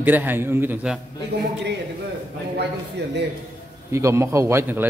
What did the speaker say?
Grey hai wngwi tongsa. Iko mo grey ya, iko mo white wng siya le. Iko mo kha white ni kwlai.